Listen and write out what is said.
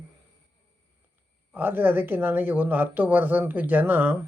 ಆದರೆ ಅದಕ್ಕೆ ನನಗೆ ಒಂದು 10% ಜನ.